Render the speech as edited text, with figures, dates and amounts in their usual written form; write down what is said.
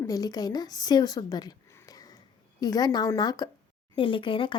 ನೆಲ್ಲಿಕಾಯಿನ ಸೇವಿಸೋದು ಬರ್ರಿ. ಈಗ ನಾವು 4 ನೆಲ್ಲಿಕಾಯಿನ.